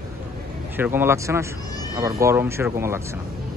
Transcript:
সেরকমও লাগছে না, আবার গরম সেরকমও লাগছে না।